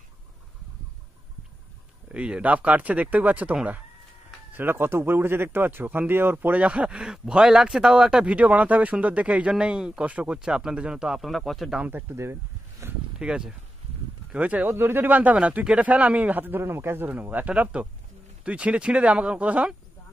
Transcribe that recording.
এই যে ডাব কাটছে, দেখতেই পাচ্ছ তোমরা, সেটা কত উপরে উঠেছে দেখতে পাচ্ছ। ওখান দিয়ে ওর পড়ে যাওয়ার ভয় লাগছে, তাও একটা ভিডিও বানাতে হবে সুন্দর দেখে, এই জন্যই কষ্ট করছে আপনাদের জন্য। তো আপনারা কষ্টের দামটা একটু দেবেন, ঠিক আছে? কি হয়েছে? ও দড়ি দড়ি বাঁধতে হবে না, তুই কেটে ফেল, আমি হাতে ধরে নেবো, ক্যাশ ধরে নেবো। একটা ডাব তো তুই ছিঁড়ে ছিঁড়ে দে আমাকে, কথা শোন।